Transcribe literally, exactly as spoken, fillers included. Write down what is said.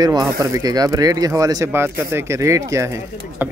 फिर वहाँ पर बिकेगा। अब रेट के हवाले से बात करते हैं कि रेट क्या है। अब।